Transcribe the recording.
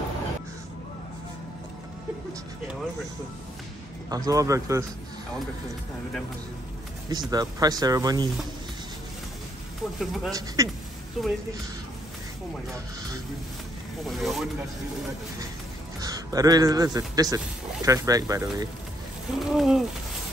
Yeah, I want breakfast. I also want breakfast. I want breakfast. I'm damn hungry. This is the prize ceremony. What the fuck? So many things. Oh my god. Oh my god. Your own dustbin bag. By the way, that's a trash bag, by the way.